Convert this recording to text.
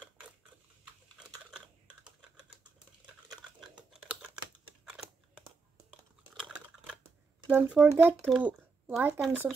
Don't forget to like and subscribe.